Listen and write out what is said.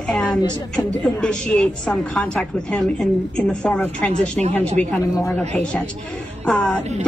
And can initiate some contact with him in the form of transitioning him to becoming more of a patient.